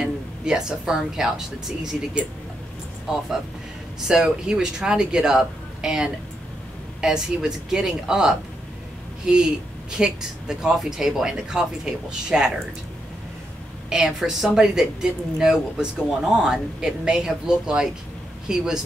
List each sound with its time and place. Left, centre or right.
0.0 s a woman's voice: centre
13.8 s a woman's voice: centre